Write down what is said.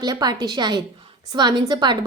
आपल्या पाठीशी आहेत. स्वामींचं पाठबळ.